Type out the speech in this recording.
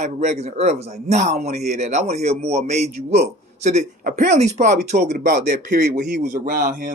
Type of records, and Irv was like, nah, I want to hear that. I want to hear more Made You Look. So apparently he's probably talking about that period where he was around him.